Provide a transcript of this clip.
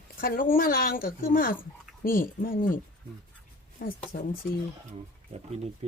คันลงมาล่างก็คือมานี่ มานี่ มา 24 แต่พินิจ